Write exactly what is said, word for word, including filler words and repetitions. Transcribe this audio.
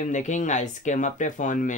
देखेंगे गाइस कि हम अपने फ़ोन में।